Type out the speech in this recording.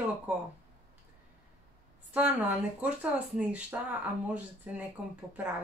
Bilo ko. Stvarno, ne košta vas ništa, a možete nekom popraviti.